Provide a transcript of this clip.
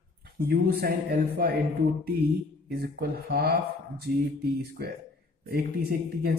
U sine alpha into t is equal half g t square. एक T से एक T cancel.